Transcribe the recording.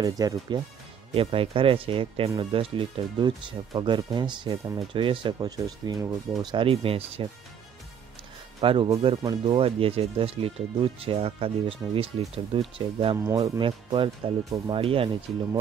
હજાર રૂપિયા એ ભાઈ કરે છે. એક ટાઈમનું 10 લીટર દૂધ છે. ભગર ભેંસ છે, તમે જોઈ શકો છો સ્ક્રીન ઉપર, બહુ સારી ભેંસ છે. પારું વગર પણ દોવા દે છે. 10 લીટર દૂધ છે, આખા દિવસનું 20 લીટર દૂધ છે. ગામ મેઘપર, તાલુકો માળિયા અને જિલ્લો.